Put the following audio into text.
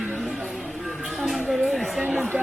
আমাদের।